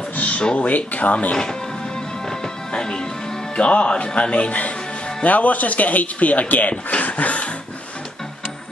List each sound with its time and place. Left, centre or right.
0.6 s speech: left
2.7 s music: left
3.5 s speech: left
6.9 s a sound: left